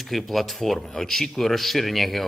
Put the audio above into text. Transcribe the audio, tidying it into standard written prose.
Платформи. Очікую розширення.